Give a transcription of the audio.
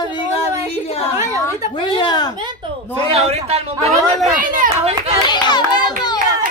Diga, diga. William. No, sí, ahorita el momento. Ahorita.